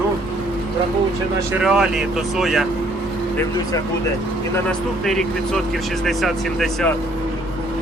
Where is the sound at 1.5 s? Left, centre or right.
Centre.